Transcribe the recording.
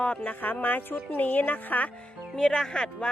อบนะคะ ไม้ชุดนี้นะคะ มีรหัสว่า